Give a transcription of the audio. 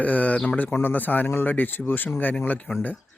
നമ്മൾ കൊണ്ടുവന്ന സാധനങ്ങളുടെ ഡിസ്ട്രിബ്യൂഷൻ കാര്യങ്ങളൊക്കെ ഉണ്ട്.